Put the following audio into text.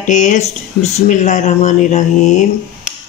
Test. बिस्मिल्लाहिर्रहमानिर्रहीम।